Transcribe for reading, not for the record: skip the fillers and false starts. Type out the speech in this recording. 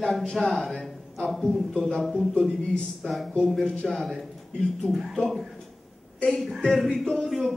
Rilanciare appunto dal punto di vista commerciale il tutto, e il territorio.